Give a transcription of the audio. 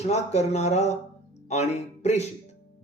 करणारा आणि प्रेषित.